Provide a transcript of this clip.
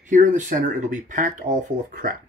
Here in the center, it'll be packed all full of crap.